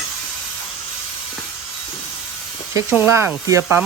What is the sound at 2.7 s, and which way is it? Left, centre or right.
Speech, centre.